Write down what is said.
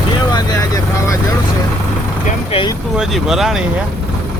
2 વાગે આજે ખાવા જડશે, કેમ કે ઈતું હજી ભરાણી છે.